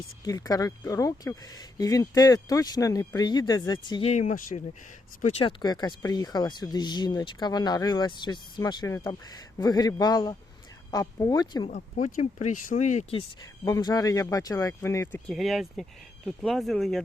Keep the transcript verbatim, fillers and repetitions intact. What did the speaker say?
Кілька років, і він те точно не приїде за цією машиною. Спочатку якась приїхала сюди жіночка, вона рилась щось з машини там вигрібала. А потім, а потім прийшли якісь бомжари, я бачила, як вони такі грязні тут лазили. Я